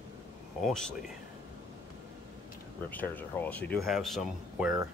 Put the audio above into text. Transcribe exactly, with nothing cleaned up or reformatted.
Mostly rips, tears, or holes. You do have some wear.